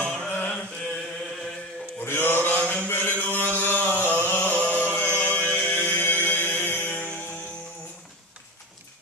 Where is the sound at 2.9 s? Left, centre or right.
Left.